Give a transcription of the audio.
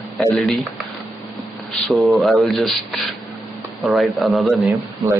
LED. So I will just write another name like.